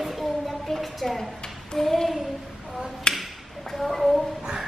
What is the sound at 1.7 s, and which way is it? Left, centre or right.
Child singing, centre.